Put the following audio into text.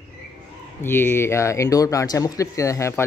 ये indoor plants हैं, मुख्तलिफ हैं।